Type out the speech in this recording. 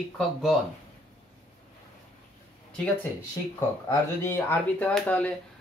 শিক্ষকগণ, ঠিক আছে, শিক্ষক। আর যদি আরবিতে হয় তাহলে